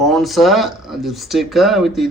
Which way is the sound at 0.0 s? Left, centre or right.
Centre.